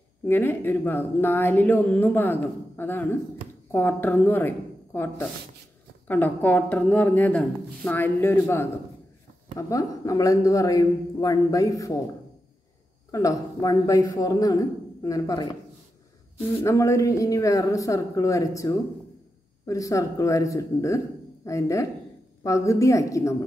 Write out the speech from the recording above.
ഇങ്ങനെ ഒരു ഭാഗം, നാലിലൊന്ന് ഭാഗം, അതാണ് ക്വാർട്ടർ എന്ന് പറയും. ക്വാർട്ടർ കണ്ടോ, ക്വാർട്ടർ എന്ന് പറഞ്ഞാൽ ഇതാണ് നാലിലൊരു ഭാഗം. അപ്പോൾ നമ്മളെന്ത് പറയും? 1/4. കണ്ടോ, 1/4 എന്നാണ് അങ്ങനെ പറയും. നമ്മളൊരു ഇനി വേറൊരു സർക്കിൾ വരച്ചു, ഒരു സർക്കിൾ വരച്ചിട്ടുണ്ട്. അതിന്റെ പകുതിയാക്കി നമ്മൾ.